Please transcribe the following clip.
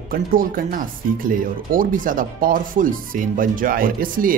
Control करना सीख ले और भी ज्यादा पावरफुल सेन बन जाए। और इसलिए।